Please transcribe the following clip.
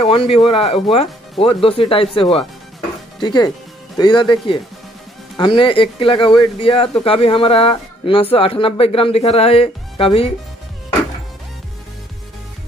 On भी हो रहा हुआ, वो दूसरी टाइप से हुआ, ठीक है। तो इधर देखिए हमने 1 किलो का वेट दिया तो कभी हमारा 998 ग्राम दिखा रहा है, कभी।